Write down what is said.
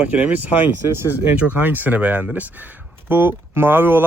Makinemiz hangisi? Siz en çok hangisini beğendiniz? Bu mavi olan.